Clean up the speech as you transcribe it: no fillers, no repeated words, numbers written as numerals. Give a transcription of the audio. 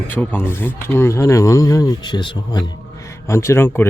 초방생. 오늘 산행은 현 위치에서 아니 안찌랑골.